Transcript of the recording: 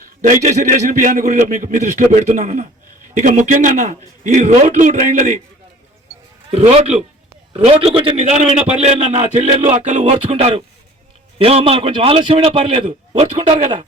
దయచేసి రేషన్ బియ్యాన్ని గురించి మీకు మీ దృష్టిలో పెడుతున్నానన్న. ఇక ముఖ్యంగా అన్న ఈ రోడ్లు డ్రైన్లది, రోడ్లు కొంచెం నిదానమైనా పర్లేదు నా చెల్లెళ్ళు అక్కలు ఓర్చుకుంటారు. ఏమమ్మా కొంచెం ఆలస్యమైనా పర్లేదు ఓర్చుకుంటారు కదా.